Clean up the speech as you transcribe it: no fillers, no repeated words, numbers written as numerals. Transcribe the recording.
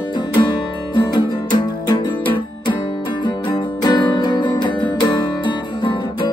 (no speech)